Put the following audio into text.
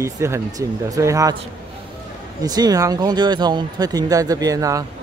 是很近的，所以你星宇航空就会停在这边啊。